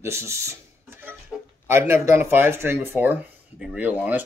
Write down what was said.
I've never done a 5-string before, to be real honest.